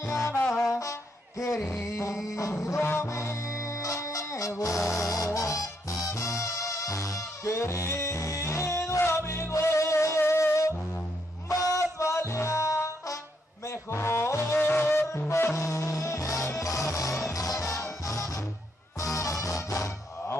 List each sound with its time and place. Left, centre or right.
0.0 s music: left
1.7 s music: left
13.7 s music: left
14.6 s music: left
15.5 s music: left